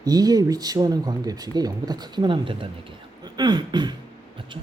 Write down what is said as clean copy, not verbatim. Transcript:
2의 위치와는 관계없이 이게 0보다 크기만 하면 된다는 얘기예요. 맞죠?